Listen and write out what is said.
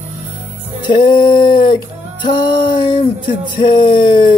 Take time to take.